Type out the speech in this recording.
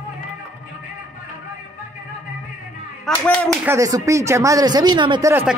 A huevo, hija de su pinche madre, se vino a meter hasta